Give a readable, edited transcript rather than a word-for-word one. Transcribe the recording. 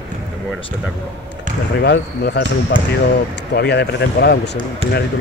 De un buen espectáculo. El rival no deja de ser un partido todavía de pretemporada, aunque es el primer título.